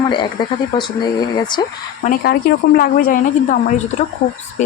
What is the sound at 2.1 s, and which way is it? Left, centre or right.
A woman's voice, left.